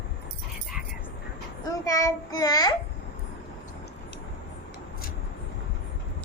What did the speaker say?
తాగుతున్నా.